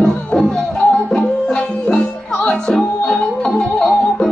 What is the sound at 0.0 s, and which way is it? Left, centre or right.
Music, centre.